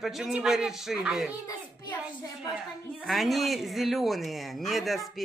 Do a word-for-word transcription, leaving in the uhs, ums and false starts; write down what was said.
Почему вы решили? Они недоспевшие, просто они Они зеленые, недоспевшие.